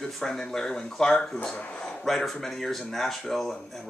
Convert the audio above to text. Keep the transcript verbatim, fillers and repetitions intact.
Good friend named Larry Wayne Clark, who's a writer for many years in Nashville and, and